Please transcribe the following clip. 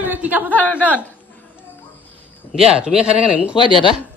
টিকাফটা ৰ'দত। দিয়া, তুমি খাই থাকা নেকি? মোক খুৱাই দিয়া এটা।